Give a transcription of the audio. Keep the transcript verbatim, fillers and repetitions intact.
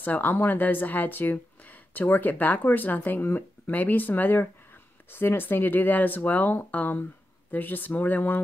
So I'm one of those that had to, to work it backwards, and I think m- maybe some other students need to do that as well. Um, there's just more than one.